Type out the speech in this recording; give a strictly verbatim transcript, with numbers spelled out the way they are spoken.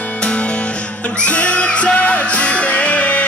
Until I touch your hand.